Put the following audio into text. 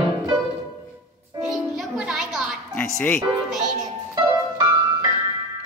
Hey, look what I got. I see. From Aiden.